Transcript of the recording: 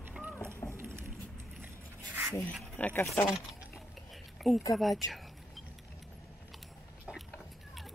Sí, acá está un caballo.